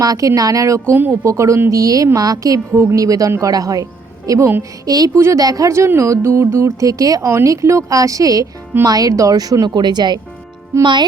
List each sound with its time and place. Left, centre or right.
0.0 s a woman's voice: right
5.7 s speech: right
7.3 s speech: right
10.7 s speech: right